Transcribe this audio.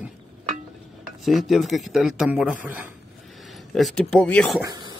Sí, tienes que quitar el tambor afuera. Es tipo viejo.